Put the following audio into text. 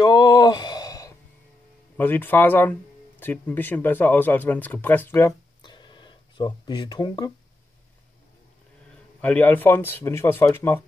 Ja, man sieht Fasern, sieht ein bisschen besser aus, als wenn es gepresst wäre. So, bisschen Tunke. Aldi Alfons, wenn ich was falsch mache,